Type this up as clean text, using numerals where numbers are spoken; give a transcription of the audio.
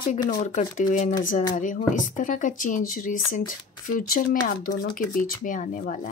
Ignore करते हुए नजर आ रहे हो। इस तरह का change recent future में आप दोनों के बीच में आने वाला।